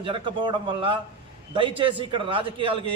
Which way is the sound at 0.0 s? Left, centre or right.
Centre.